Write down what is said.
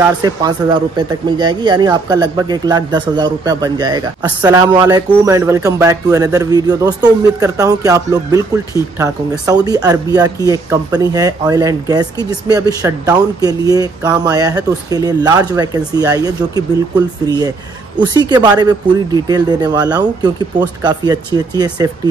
से 5,000 रुपये तक मिल जाएगी, यानी आपका लगभग 1,10,000 रुपया बन जाएगा। अस्सलाम वालेकुम and welcome back to another video. दोस्तों उम्मीद करता हूं कि आप लोग बिल्कुल ठीक ठाक होंगे। सऊदी अरबिया की एक कंपनी है oil and gas की, जिसमें अभी शटडाउन के लिए काम आया है, तो उसके लिए लार्ज वैकेंसी आई है जो कि बिल्कुल फ्री है। उसी के बारे में पूरी डिटेल देने वाला हूं, क्योंकि पोस्ट काफ़ी अच्छी अच्छी है, सेफ्टी।